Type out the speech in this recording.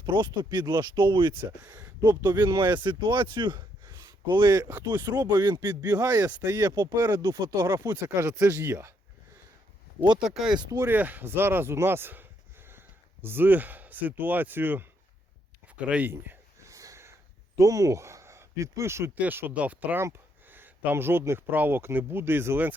Просто підлаштовується. Тобто він має ситуацію, коли хтось робить, він підбігає, стає попереду, фотографується, каже: "Це ж я". От така історія зараз у нас з ситуацією в країні. Тому підпишуть те, що дав Трамп, там жодних правок не буде, і Зеленський.